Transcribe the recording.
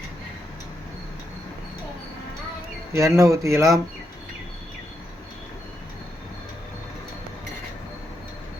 எண்ணெய் ஊற்றிக்கலாம்.